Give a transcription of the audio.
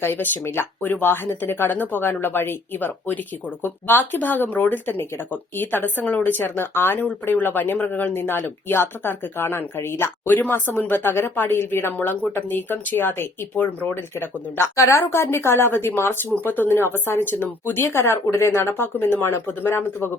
കൈവശമില്ല. ഒരു വാഹനത്തിന് കടന്നുപോകാനുള്ള വഴി ഇവർ ഒരുക്കി കൊടുക്കും. ബാക്കി ഭാഗം റോഡിൽ തന്നെ കിടക്കും. ഈ തടസ്സങ്ങളോട് ചേർന്ന് ആന ഉൾപ്പെടെയുള്ള വന്യമൃഗങ്ങൾ നിന്നാലും യാത്രക്കാർക്ക് കാണാൻ കഴിയില്ല. ഒരു മാസം മുൻപ് തകരപ്പാടിയിൽ വീണ മുളങ്കൂട്ടം നീക്കം ചെയ്യാതെ ഇപ്പോഴും റോഡിൽ കിടക്കുന്നുണ്ട്. കരാറുകാരന്റെ കാലാവധി മാർച്ച് 31-ന് അവസാനിച്ചെന്നും പുതിയ കരാർ ഉടനെ നടപ്പാക്കുമെന്നുമാണ് പൊതുമരാമത്ത് വകുപ്പ്.